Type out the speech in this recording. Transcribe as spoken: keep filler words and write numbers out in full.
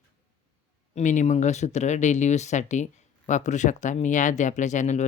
Mini मंगळसूत्र daily यूजसाठी वापरू शकता. मी याआधी आपल्या चॅनलवर.